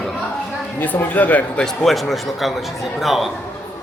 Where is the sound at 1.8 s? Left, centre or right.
Centre.